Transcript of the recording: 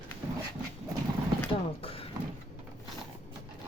Так.